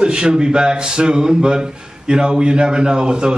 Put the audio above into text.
She'll be back soon, but you know, you never know with those.